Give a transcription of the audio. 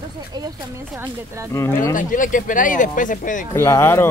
Entonces ellos también se van detrás de Pero tranquilo, hay que esperar y después se puede. Claro.